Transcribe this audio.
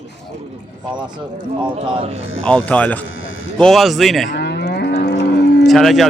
Balası 6 ay. 6 aylıq. Boğazlı inək. Kələ gəl.